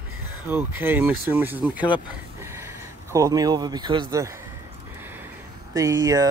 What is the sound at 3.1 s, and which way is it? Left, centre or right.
Speech, centre.